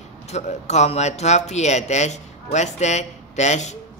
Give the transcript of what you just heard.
Comma 12 p.m. dash Wednesday dash.